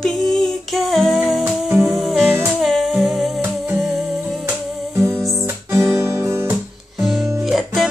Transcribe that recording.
Piques.